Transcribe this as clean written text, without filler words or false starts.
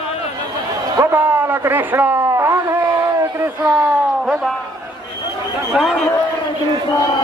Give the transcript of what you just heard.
Gopal Krishna Radhe Krishna Gopal Radhe Krishna.